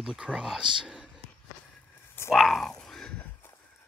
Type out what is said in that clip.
Lacrosse. Wow.